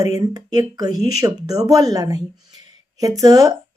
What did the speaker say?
पर्यंत एकही शब्द बोलला नाही. ह्याचं.